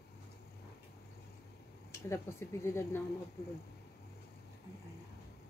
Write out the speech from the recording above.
Ada posibilidad na ma-upload. Ay, ay.